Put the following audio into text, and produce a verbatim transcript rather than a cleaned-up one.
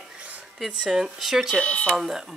Dit is een shirtje van de